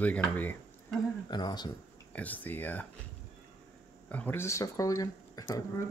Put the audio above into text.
Really gonna be an awesome is the what is this stuff called again?